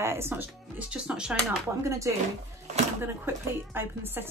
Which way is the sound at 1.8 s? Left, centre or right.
Right.